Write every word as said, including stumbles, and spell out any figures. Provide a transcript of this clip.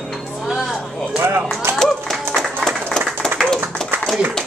Wow. Thank you.